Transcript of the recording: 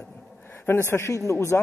Wenn es verschiedene